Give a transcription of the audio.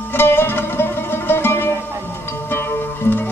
(no speech)